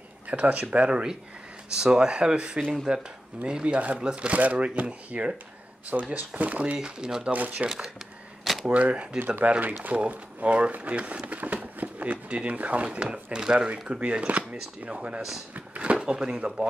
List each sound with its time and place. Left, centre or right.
0.3 s speech: right
6.8 s speech: centre
7.2 s speech: right
7.6 s speech: centre
8.6 s speech: right
15.5 s drawer open or close: right
16.0 s speech: centre